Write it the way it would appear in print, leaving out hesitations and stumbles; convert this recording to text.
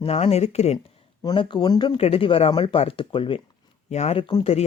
நான் இருக்கிறேன். உனக்கு ஒன்றும் கெடுதி வராமல் பார்த்து கொள்வேன். யாருக்கும்.